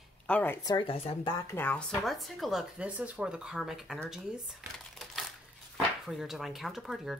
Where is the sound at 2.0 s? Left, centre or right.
Centre.